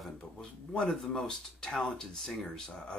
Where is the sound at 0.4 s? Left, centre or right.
Left.